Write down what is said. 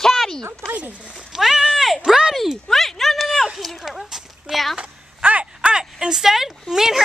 Caddy. I'm fighting. Wait, wait, wait. Ready. Wait, no, no, no. Can you do cartwheel? Yeah. All right, all right. Instead, me and her.